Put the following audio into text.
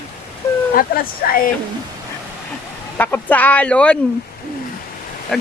Atras siya eh. Takot sa alon.